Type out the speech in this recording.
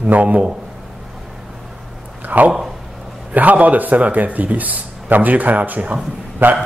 No more。好，How about the seven against Thebes？那我们继续看下去哈。来。